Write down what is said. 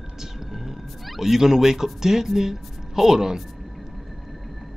Are you gonna wake up dead, Ned? Hold on.